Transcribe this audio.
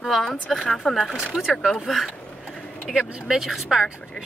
Want we gaan vandaag een scooter kopen. Ik heb dus een beetje gespaard voor het eerst.